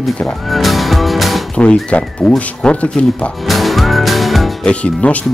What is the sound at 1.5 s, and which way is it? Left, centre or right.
Speech, left.